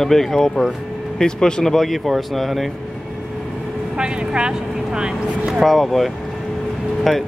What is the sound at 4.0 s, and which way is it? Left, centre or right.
Speech, centre.